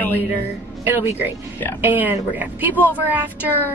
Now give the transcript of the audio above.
Later. It'll be great. Yeah. And we're gonna have people over after.